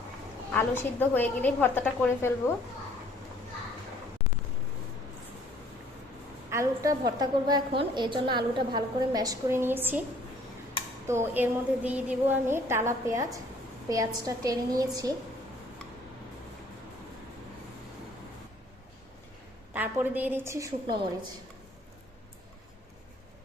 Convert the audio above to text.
আলু সিদ্ধ হয়ে গেলেই ভর্তাটা করে ফেলবো। আলুটা ভর্তা করবো এখন, এই জন্য আলুটা ভালো করে ম্যাশ করে নিয়েছি। তো এর মধ্যে দিয়ে দিব আমি টালা পেঁয়াজ, পেঁয়াজটা টেনে নিয়েছি। তারপরে দিয়ে দিচ্ছি শুকনো মরিচ।